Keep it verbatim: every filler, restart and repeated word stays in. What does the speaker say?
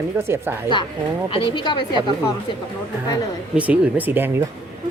อันนี้ก็เสียบสาย จ้ะ อ๋อ อันนี้พี่ก็ไปเสียบกับคอมเสียบกับโน้ตบุ๊กได้เลย มีสีอื่นไหมสีแดงมีป่ะ?